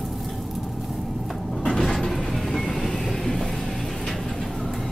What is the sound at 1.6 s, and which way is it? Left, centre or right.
Vehicle, centre.